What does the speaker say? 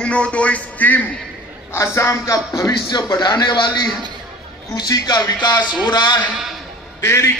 Arunoday scheme Assam का भविष्य बढ़ाने वाली है। कृषि का विकास हो रहा है, डेयरी।